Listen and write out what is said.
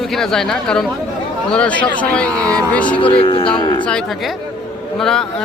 কিনা যায় না, কারণ ওনারা সবসময় বেশি করে একটু দাম চাই থাকে। ওনারা।